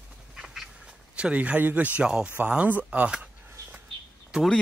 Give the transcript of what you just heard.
这里还有一个小房子啊，独立。